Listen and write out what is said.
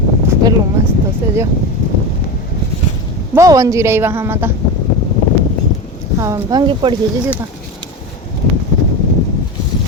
કેટલું મસ્ત છે જો. બહુ અંજીર આવ્યા આમાં તા. હા, ભાંગી પડી જજો તા.